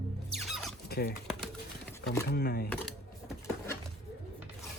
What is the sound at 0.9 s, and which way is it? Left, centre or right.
Speech, left.